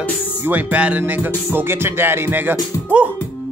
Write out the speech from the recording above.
You ain't bad, nigga. Go get your daddy, nigga. Woo!